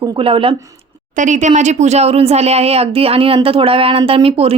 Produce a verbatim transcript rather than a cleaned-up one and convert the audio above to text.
कुंकू लावलं. तर इथे माझी पूजा आवरून झाली आहे अगदी आणि नंतर थोड्या वेळानंतर मी पोरी.